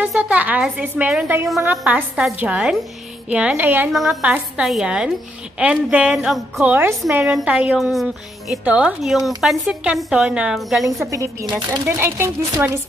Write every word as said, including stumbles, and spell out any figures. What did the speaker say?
Sa taas is meron tayong mga pasta dyan. Yan, ayan, mga pasta yan. And then, of course, meron tayong ito, yung pansit canton na galing sa Pilipinas. And then, I think this one is